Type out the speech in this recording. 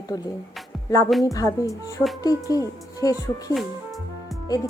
তোলে। লাবণী ভাবে, সত্যি কি সে সুখী? এদিকে।